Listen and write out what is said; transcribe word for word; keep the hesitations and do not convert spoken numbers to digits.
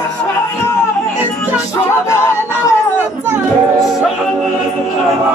Shalom.